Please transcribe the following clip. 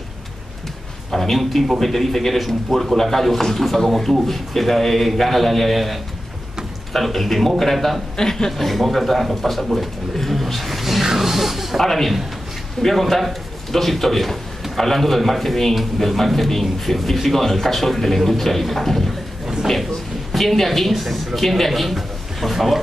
Para mí un tipo que te dice que eres un puerco lacayo, gentuza como tú, que te gana la... Claro, el demócrata nos pasa por esto. Ahora bien, voy a contar dos historias, hablando del marketing científico en el caso de la industria alimentaria. Bien, ¿quién de aquí, por favor?